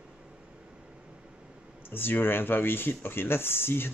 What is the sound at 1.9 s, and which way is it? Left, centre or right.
Speech, left.